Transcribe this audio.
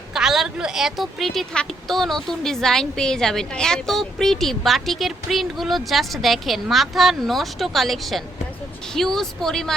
কালারগুলো এত প্রিটি থাকতো, নতুন ডিজাইন পেয়ে যাবেন। এত প্রিটি বাটিকের প্রিন্টগুলো জাস্ট দেখেন, মাথা নষ্ট কালেকশন, হিউজ পরিমাণ।